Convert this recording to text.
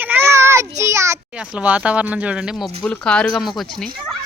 అసలు వాతావరణం చూడండి, మబ్బులు కారు గమ్మకు వచ్చినాయి.